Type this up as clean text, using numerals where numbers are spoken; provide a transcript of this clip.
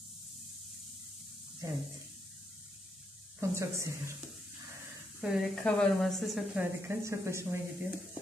Evet. Bunu çok seviyorum. Böyle kabarması çok harika. Çok hoşuma gidiyor.